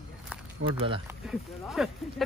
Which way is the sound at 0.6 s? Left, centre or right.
Right.